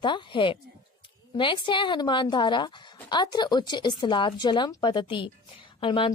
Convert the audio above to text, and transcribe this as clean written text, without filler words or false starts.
है। नेक्स्ट है हनुमान धारा। अत्र उच्च स्थलात् जलम पतति। हनुमान।